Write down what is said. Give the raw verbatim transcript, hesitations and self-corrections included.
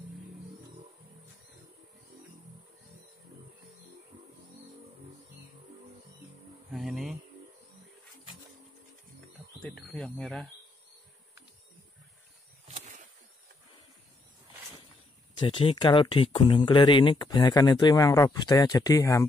Nah, ini kita petik dulu yang merah. Jadi kalau di Gunung Kelir ini kebanyakan itu memang robusta ya, jadi hampir.